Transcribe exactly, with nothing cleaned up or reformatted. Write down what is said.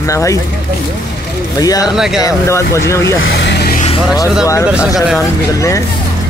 ना भाई भैया करना क्या अहमदाबाद पहुंच गए भैया और अक्षरधाम के दर्शन कर रहे हैं। निकल रहे हैं।